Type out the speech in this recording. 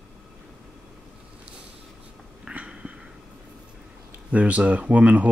There's a woman